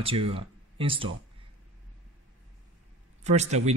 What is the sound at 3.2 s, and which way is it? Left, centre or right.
Speech, right.